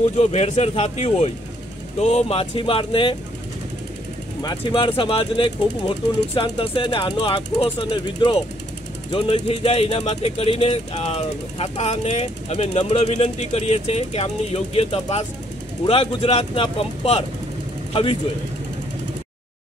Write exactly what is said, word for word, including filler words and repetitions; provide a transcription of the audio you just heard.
જો ભેળસેળ થતી હોય તો માછીમારને માછીમાર સમાજને ખૂબ મોટું નુકસાન થશે અને આનો આક્રોશ અને વિદ્રોહ જો નહીં થઈ જાય એના માટે કરીને ખાતાને અમે નમ્ર વિનંતી કરીએ છીએ કે આમની યોગ્ય તપાસ પૂરા ગુજરાતના પંપ પર થવી જોઈએ.